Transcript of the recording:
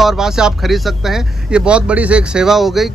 और वहाँ से आप खरीद सकते हैं। ये बहुत बड़ी से एक सेवा हो गई।